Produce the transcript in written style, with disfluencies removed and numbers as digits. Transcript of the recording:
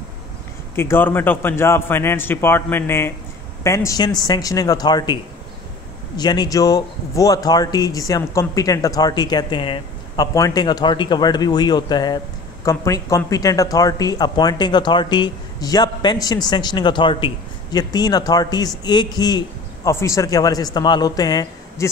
कि Government of Punjab Finance Department ने pension sanctioning authority, यानी जो वो अथॉरिटी जिसे हम कॉम्पिटेंट अथॉरिटी कहते हैं, अपॉइंटिंग अथॉरिटी का वर्ड भी वही होता है, competent authority, appointing authority या pension sanctioning authority, ये तीन अथॉरिटीज़ एक ही ऑफिसर के हवाले से इस्तेमाल होते हैं। जिस।